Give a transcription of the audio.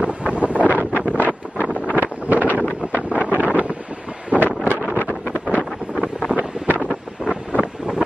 (no speech)